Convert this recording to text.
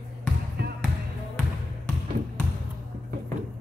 Watch out, Brian.